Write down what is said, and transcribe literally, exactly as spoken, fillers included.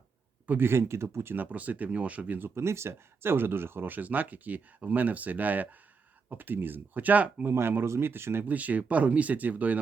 побігеньки до Путіна просити в нього, щоб він зупинився, це вже дуже хороший знак, який в мене вселяє оптимізм. Хоча ми маємо розуміти, що найближчі пару місяців до.